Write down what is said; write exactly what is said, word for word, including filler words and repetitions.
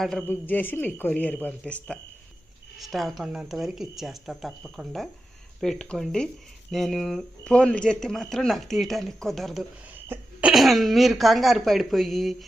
Order book చేసి మీకు courier పంపిస్తా. స్టాక్ ఉన్నంత వరకు ఇచ్చేస్తా, తప్పకుండా పెట్టుకోండి. నేను ఫోన్లు చేస్తే మాత్రం నాకు తీయటానికి కుదరదు, మీరు కంగారు పడిపోయి.